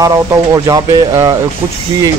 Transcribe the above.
रहा होता हूँ और जहाँ पे कुछ भी।